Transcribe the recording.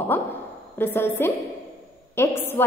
Ovum results in XY.